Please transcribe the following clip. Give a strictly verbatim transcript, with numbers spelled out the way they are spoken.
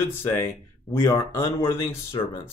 Say, we are unworthy servants.